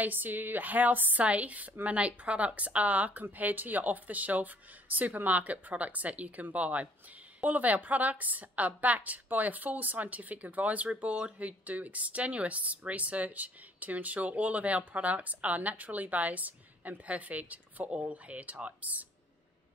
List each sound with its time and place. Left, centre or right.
0.0 s a woman's voice: right